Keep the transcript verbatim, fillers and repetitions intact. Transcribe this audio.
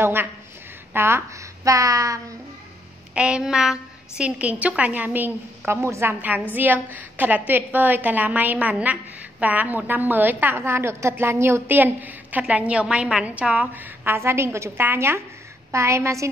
Đồng ạ. Đó, và em xin kính chúc cả nhà mình có một rằm tháng giêng thật là tuyệt vời, thật là may mắn ạ. Và một năm mới tạo ra được thật là nhiều tiền, thật là nhiều may mắn cho à, gia đình của chúng ta nhé. Và em xin.